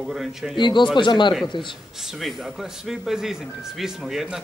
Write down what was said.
I gospođa Markotić. Svi, dakle, svi bez iznimke, svi smo jednaki.